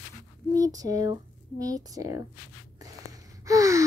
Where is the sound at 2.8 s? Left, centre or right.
Centre.